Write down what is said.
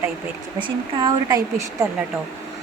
ടൈപ്പായിരിക്കും. പക്ഷെ എനിക്ക് ആ ഒരു ടൈപ്പ് ഇഷ്ടമല്ല കേട്ടോ.